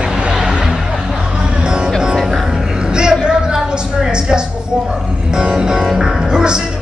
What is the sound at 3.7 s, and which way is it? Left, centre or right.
A woman's voice, right.